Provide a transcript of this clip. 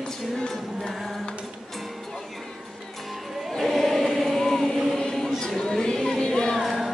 You now. Hey, Julia.